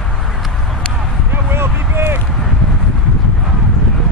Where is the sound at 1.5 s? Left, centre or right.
Right.